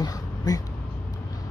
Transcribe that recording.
Me.